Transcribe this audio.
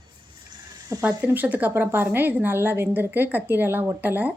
இப்போ 10 நிமிஷத்துக்கு அப்புறம் பாருங்கள், இது நல்லா வெந்திருக்கு. கத்தியிலலாம் ஒட்டலை.